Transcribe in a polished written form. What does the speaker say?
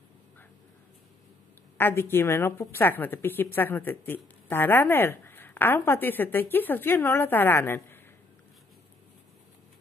Αντικείμενο που ψάχνετε, π.χ. ψάχνετε τα runner, αν πατήσετε εκεί σας βγαίνουν όλα τα runner.